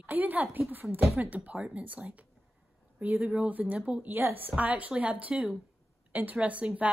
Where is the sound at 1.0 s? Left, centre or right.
Right.